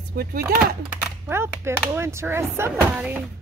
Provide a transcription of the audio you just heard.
Which we got. Well, it will interest somebody.